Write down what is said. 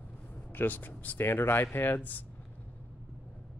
Just standard iPads.